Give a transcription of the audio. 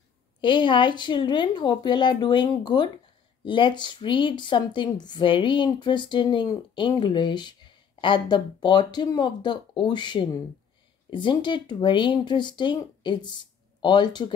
Hey, hi children. Hope you all are doing good. Let's read something very interesting in English, At the Bottom of the Ocean. Isn't it very interesting? It's altogether.